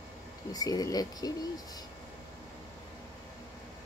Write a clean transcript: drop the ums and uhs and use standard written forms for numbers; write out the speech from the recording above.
Do you see the little kitties?